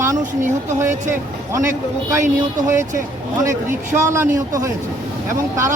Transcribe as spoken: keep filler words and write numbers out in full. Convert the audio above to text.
মানুষ নিহত হয়েছে, অনেক পোকাই নিহত হয়েছে, অনেক রিক্সাওয়ালা নিহত হয়েছে এবং তারা।